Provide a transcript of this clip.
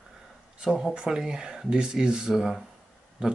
So hopefully this is the